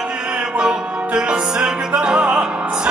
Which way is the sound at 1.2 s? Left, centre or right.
Right.